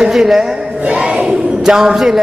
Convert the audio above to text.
ဖြစ်လဲ ကြောင်ဖြစ်လဲ။